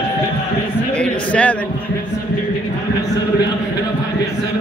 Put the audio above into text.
87.